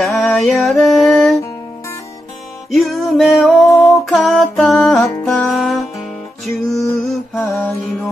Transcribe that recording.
茶屋で夢を語ったチューハイの。